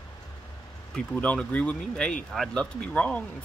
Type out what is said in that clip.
People who don't agree with me, hey, I'd love to be wrong.